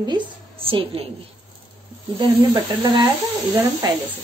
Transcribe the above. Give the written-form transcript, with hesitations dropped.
भी सेक लेंगे। इधर हमने बटर लगाया था, इधर हम पहले से।